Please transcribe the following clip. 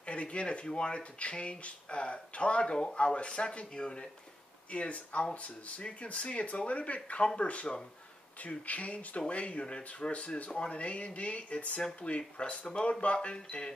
And again, if you wanted to change toggle, our second unit is ounces. So you can see it's a little bit cumbersome to change the weigh units versus on an A&D, it's simply press the mode button and